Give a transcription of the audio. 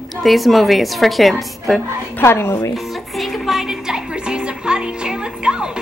These movies for kids, the potty movies. Let's say goodbye to diapers, use a potty chair, let's go.